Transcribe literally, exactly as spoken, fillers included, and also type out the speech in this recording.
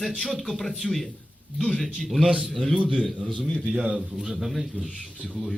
Це чітко працює. Дуже чітко. У нас працює. люди, розумієте, я вже давненько ж психологію.